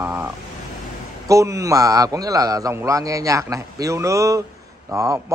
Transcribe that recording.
Côn mà có nghĩa là dòng loa nghe nhạc này, Pioneer đó.